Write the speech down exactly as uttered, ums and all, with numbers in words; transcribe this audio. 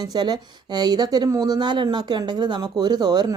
വെച്ചാൽ ഇതൊക്കെ ഒരു മൂന്ന് നാലെണ്ണമൊക്കെ ഉണ്ടെങ്കിൽ നമുക്ക് ഒരു തോരൻ.